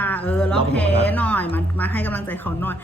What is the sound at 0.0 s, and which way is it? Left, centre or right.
Speech, centre.